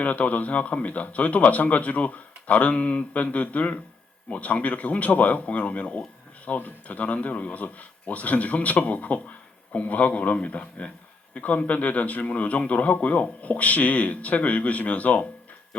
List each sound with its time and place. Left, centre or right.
0.0 s a man's voice: left